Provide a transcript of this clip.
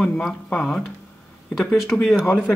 Marked part, it appears to be a Hall effect.